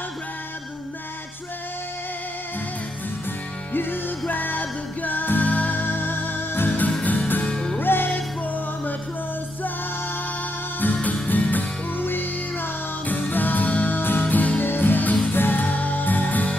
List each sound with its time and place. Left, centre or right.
3.7 s music: left
7.4 s music: centre
7.8 s music: left
10.8 s music: left
13.9 s music: left
14.2 s music: left